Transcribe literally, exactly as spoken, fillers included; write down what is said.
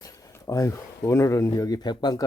아이고, 오늘은 여기 백방가.